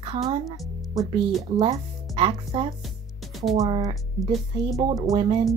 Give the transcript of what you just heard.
Con would be less access for disabled women.